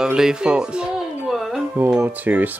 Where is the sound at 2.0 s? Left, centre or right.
Right.